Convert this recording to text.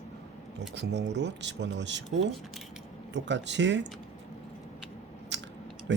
구멍으로 집어넣으시고 똑같이.